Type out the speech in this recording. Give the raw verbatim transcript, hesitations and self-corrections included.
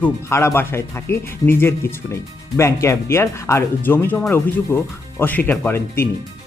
ভাড়া বাসায় থাকি, নিজের কিছু নেই। ব্যাংকে এফডিআর আর জমি জমার অভিযোগও অস্বীকার করেন তিনি।